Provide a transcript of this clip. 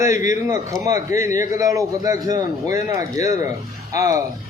વીરનો ખમા કહીને એક દાડો કદાચ હોય એના ઘેર આ.